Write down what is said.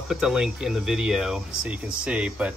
I'll put the link in the video so you can see, but